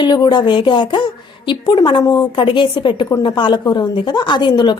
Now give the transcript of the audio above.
కూడా వేగాక ఇప్పుడు మనము కడిగేసి పెట్టుకున్న పాలకూర ఉంది కదా, అది ఇందులోకి.